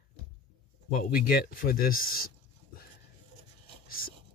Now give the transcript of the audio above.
What we get for this.